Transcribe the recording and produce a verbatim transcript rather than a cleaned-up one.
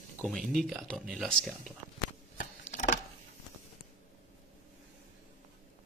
come indicato nella scatola.